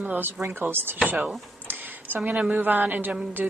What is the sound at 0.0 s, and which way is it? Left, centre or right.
Speech, right.